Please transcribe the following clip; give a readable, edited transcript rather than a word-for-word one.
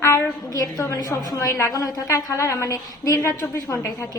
আর gate তো মানে সবসময় লাগানোই থাকে, আর খালারা মানে দিন রাত 24 ঘন্টায় থাকে।